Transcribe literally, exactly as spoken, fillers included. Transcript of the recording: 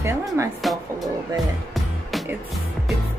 Feeling myself a little bit. It's, it's